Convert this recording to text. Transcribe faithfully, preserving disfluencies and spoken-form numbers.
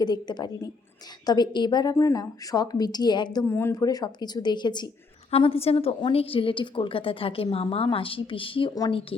দেখতে পারিনি। তবে এবার আমরা না শখ মিটিয়ে একদম মন ভরে সব কিছু দেখেছি। আমাদের জানো তো অনেক রিলেটিভ কলকাতায় থাকে, মামা, মাসি, পিসি অনেকেই।